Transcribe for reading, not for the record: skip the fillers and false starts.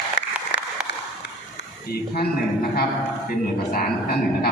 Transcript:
อีกท่านหนึ่งนะครับ เป็นหน่วยประสานท่านหนึ่งนะครับ